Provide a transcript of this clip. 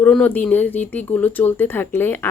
পুরোনো দিনের রীতিগুলো চলতে থাকলে।